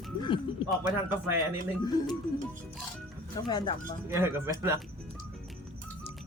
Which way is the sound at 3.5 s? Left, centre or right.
Centre.